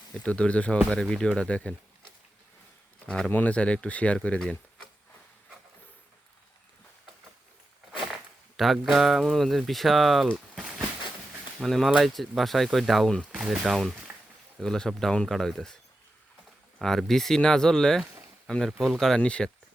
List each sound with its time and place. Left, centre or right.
0.2 s speech: centre
3.1 s speech: centre
8.5 s speech: centre
10.3 s a sound: centre
11.6 s speech: centre
13.3 s speech: centre
16.8 s speech: centre